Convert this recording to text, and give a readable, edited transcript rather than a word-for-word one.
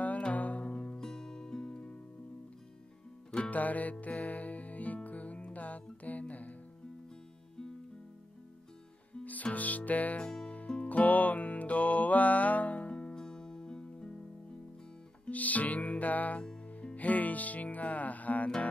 ら撃たれていくんだってね。そして今度は死んだ兵士が花。